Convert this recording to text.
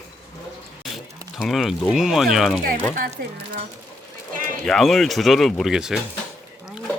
당면을 너무 많이 하는 건가? 양을 조절을 모르겠어요.